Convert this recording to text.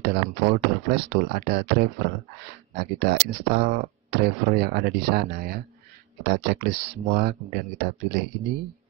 Dalam folder Flashtool ada driver. Nah, kita install driver yang ada di sana ya. Kita checklist semua, kemudian kita pilih ini.